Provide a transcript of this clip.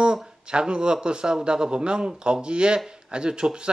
작은 거 갖고 싸우다가 보면 거기에 아주 좁쌀.